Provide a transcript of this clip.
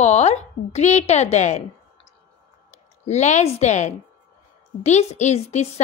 For greater than. Less than. This is the